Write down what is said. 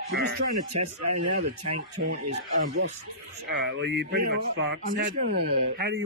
We're just trying to test out now the tank taunt is lost. Alright, well, you pretty much fucked. I'm just gonna. How do you